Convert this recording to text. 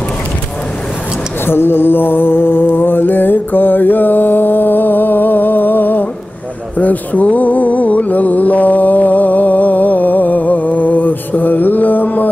सल्लल्लाहु अलैका या रसूल अल्लाह सल्लम।